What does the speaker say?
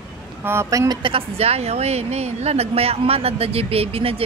Oh, peng met ti kasdiay, awe, ne, la, nagmayat man, adda jay baby na jay.